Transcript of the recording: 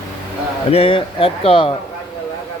อันนี้แอดก็ กันแล้วกัน